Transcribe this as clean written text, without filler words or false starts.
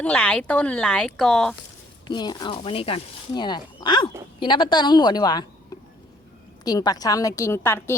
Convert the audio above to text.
ตั้งหลายต้นหลายกอ เนี่ยเอาออกมานี่ก่อนนี่อะไรอ้าว peanut butter น้องหนวดดีกว่า กิ่งปักชำนะกิ่งตัดกิ่ง